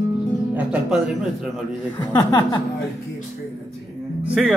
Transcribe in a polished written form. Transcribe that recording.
Hasta el Padre Nuestro me olvidé cómo se decía. Ay, qué pena, che. Siga.